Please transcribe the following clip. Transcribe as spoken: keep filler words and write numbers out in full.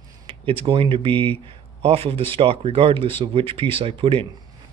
It's going to be off of the stock regardless of which piece I put in.